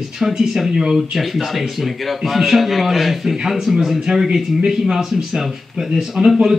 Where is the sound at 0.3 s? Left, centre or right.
Centre.